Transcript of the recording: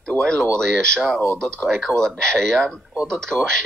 Waa in la wada yeeshaa oo dadku ay ka wada dhexeeyaan oo dadka wax.